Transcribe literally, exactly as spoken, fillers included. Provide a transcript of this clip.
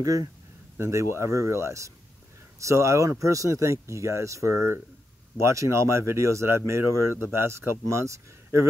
Than they will ever realize. So I want to personally thank you guys for watching all my videos that I've made over the past couple months. It